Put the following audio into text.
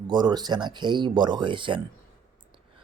গরুর ছানা খেয়েই বড় হয়েছেন।